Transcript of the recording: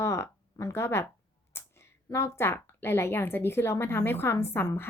มันก็แบบ นอกจากหลาย ๆ อย่างจะดีขึ้นแล้วมันทำให้ความสัมพันธ์